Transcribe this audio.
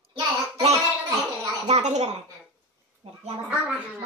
या, जा, त्यातली करा. या, बसा.